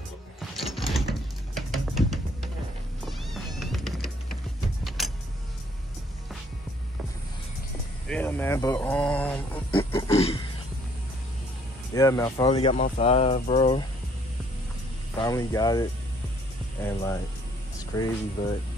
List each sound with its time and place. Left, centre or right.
0.4 s mechanisms: centre
1.5 s a sound: centre
3.1 s cat: centre
4.8 s vehicle: centre
8.1 s speech: centre
11.9 s speech: centre
15.1 s speech: centre